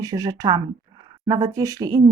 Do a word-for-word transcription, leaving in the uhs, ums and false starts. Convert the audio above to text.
się rzeczami. Nawet jeśli inni.